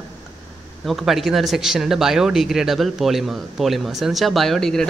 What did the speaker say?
നമുക്ക് പഠിക്കുന്ന ഒരു സെക്ഷൻ ഉണ്ട്, ബയോഡിഗ്രേഡബിൾ പോളിമേഴ്സ്. എന്ന് വെച്ചാൽ ബയോഡിഗ്രേഡബിൾ.